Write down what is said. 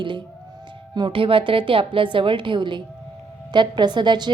दिले. मोठे पात्र ते आपल्या जवळ ठेवले. त्यात प्रसादाचे.